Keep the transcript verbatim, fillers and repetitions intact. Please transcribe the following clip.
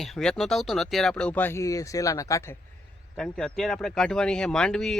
વેત નહોતો આવતો ને અત્યારે આપણે ઊભા છીએ સેલાના કાંઠે, કારણ કે અત્યારે આપણે કાઢવાની છે માંડવી.